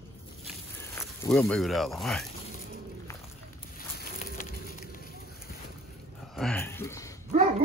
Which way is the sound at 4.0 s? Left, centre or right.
Left.